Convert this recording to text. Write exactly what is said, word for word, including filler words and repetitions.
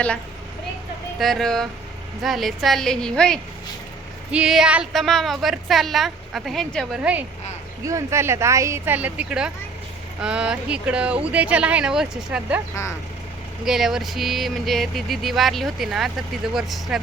चला तर अं, झाले चालले ही होय. ही आलता मामा वर चालला आता ह्यांच्यावर होय घेऊन चालल्यात. आई चालल्या तिकडं. अं, इकडं उद्याच्याला आहे ना वर्ष श्राद्ध. गेल्या वर्षी म्हणजे ती दिदी वारली होती ना, तर तिचं वर्ष श्राद्ध.